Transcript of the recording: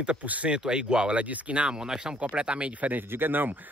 30% é igual. Ela disse que não, nós somos completamente diferentes. Eu digo, não,